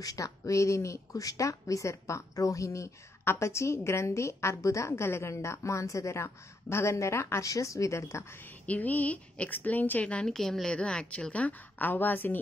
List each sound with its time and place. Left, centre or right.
0.0 s speech: left
8.6 s a woman's voice: centre